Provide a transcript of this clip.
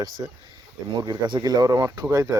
আসছে। এই মুরগির কাছে গেলে আবার আমার ঠুকাইতে।